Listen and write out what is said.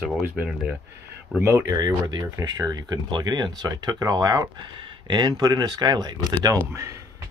I've always been in a remote area where the air conditioner, you couldn't plug it in. So I took it all out and put in a skylight with a dome.